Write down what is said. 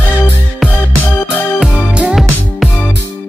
(no speech)